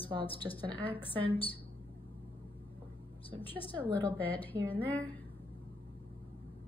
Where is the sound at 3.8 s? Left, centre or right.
Centre.